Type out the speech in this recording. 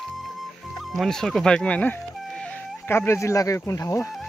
मनिष सरको बाइकमा होइन। काभ्रे जिल्लाको यो कुन ठाउँ हो?